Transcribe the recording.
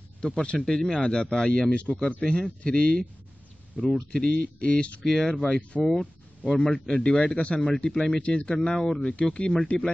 तो परसेंटेज में आ जाता है। आइए हम इसको करते हैं 3 √3 a square by 4 और डिवाइड का साइन मल्टीप्लाई में चेंज करना है, और क्योंकि मल्टीप्लाई।